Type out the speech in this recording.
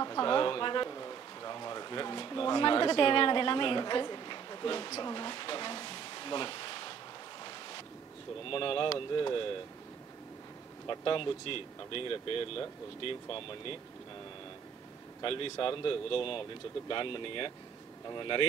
1 மந்த்துக்கு தேவையானது எல்லாமே இருக்குது, வச்சுக்கோங்க. ஸோ ரொம்ப நாளாக வந்து பட்டாம்பூச்சி அப்படிங்கிற பேரில் ஒரு டீம் ஃபார்ம் பண்ணி கல்வி சார்ந்து உதவணும் அப்படின்னு சொல்லிட்டு பிளான் பண்ணிங்க. நம்ம நிறைய.